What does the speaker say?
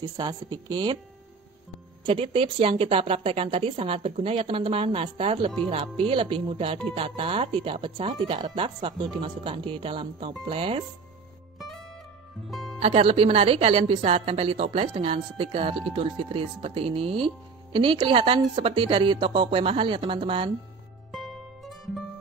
Sisa sedikit. Jadi tips yang kita praktekkan tadi sangat berguna ya teman-teman. Nastar lebih rapi, lebih mudah ditata, tidak pecah, tidak retak sewaktu dimasukkan di dalam toples. Agar lebih menarik, kalian bisa tempeli toples dengan stiker Idul Fitri seperti ini. Ini kelihatan seperti dari toko kue mahal ya teman-teman.